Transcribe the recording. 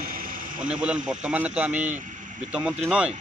উনি বলেন, বর্তমানে তো আমি বিত্তমন্ত্রী নয়।